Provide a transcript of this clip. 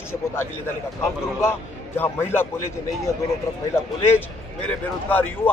से बहुत आगे ले जाने का काम करूंगा। जहां महिला कॉलेज नहीं है, दोनों तरफ महिला कॉलेज, मेरे बेरोजगार युवा।